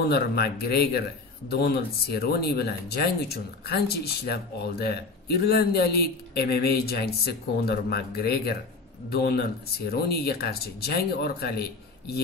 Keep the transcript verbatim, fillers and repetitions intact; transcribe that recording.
Konor Makgregor Donald Serrone bilan jang uchun qancha ishlab oldi? Irlandiyalik M M A jangchisi Konor Makgregor Donald Serronega qarshi jang orqali.